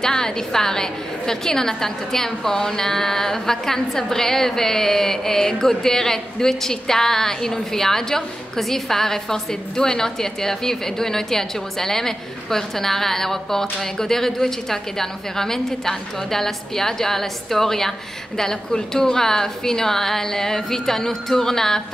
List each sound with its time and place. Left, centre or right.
0.0 s a woman's voice: left